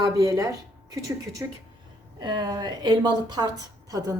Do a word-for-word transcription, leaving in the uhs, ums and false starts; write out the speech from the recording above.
Kurabiyeler küçük küçük e, elmalı tart tadında.